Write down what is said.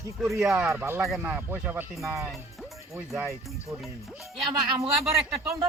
কি করি আর ভাল লাগে না, পয়সা পাতি নাই, কই যাই কি করি। আমার আবার একটা টন্ড।